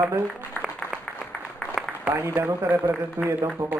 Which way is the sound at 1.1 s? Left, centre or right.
Centre.